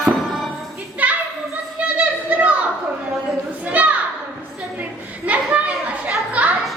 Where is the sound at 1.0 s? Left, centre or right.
Right.